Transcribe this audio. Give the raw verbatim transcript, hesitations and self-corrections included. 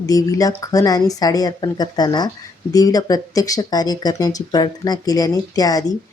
देवीला खण आणि साडी अर्पण करताना देवीला प्रत्यक्ष कार्य करण्याची प्रार्थना केल्याने त्याआधी.